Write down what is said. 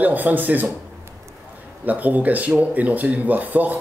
En fin de saison. La provocation énoncée d'une voix forte.